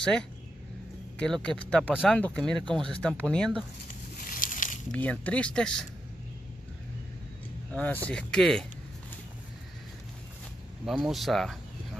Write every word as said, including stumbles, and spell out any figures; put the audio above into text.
Sé qué es lo que está pasando, que mire cómo se están poniendo bien tristes. Así es que vamos a, a